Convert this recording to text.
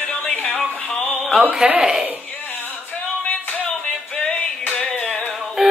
Okay.